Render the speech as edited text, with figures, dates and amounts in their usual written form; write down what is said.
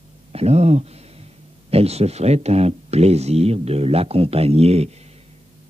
Alors, elle se ferait un plaisir de l'accompagner.